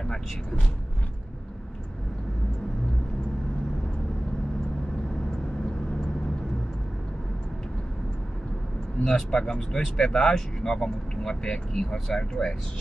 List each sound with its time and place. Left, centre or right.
9.0 s speech: centre